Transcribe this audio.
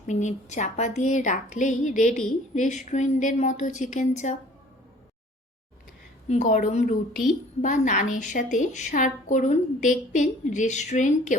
Minute চাপা দিয়ে রাখলেই রেডি রেস্টুরেন্টের মতো চিকেন চাপ। গরম রুটি বা নানের সাথে সার্ভ করুন, দেখবেন রেস্টুরেন্টকেও।